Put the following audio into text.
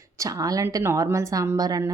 చాలా అంటే నార్మల్ సాంబార్ అన్నా.